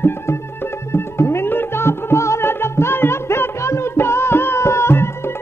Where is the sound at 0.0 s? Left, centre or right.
Left.